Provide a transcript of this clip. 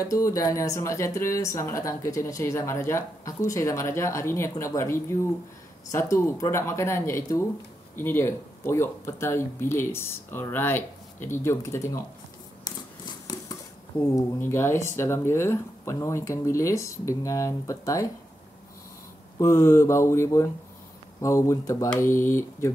Dan selamat sejahtera, selamat datang ke channel Syahizan Mat Rajak. Aku Syahizan Mat Rajak. Hari ini aku nak buat review satu produk makanan, iaitu ini dia, poyok petai bilis. Alright, jadi jom kita tengok. Ni guys, dalam dia penuh ikan bilis dengan petai. Apa bau dia pun, bau pun terbaik. Jom.